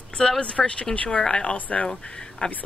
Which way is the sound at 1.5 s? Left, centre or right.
Left.